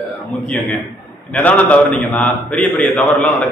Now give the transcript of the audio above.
முக்கியங்க. நிதானம் தவறுனீங்கன்னா பெரிய பெரிய தவறுலாம் நடக்க.